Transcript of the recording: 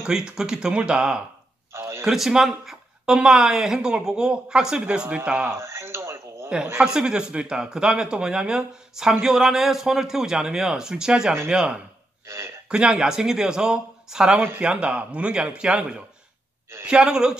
거의 극히 드물다. 아, 예. 그렇지만 엄마의 행동을 보고 학습이 될 수도 있다. 행동을 보고. 예, 학습이 될 수도 있다. 그 다음에 또 뭐냐면 3개월 안에 손을 태우지 않으면, 순치하지 않으면 그냥 야생이 되어서 사람을 피한다. 무는 게 아니고 피하는 거죠. 피하는 걸 억지.